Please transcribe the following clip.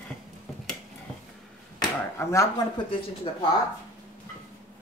All right, I'm now going to put this into the pot.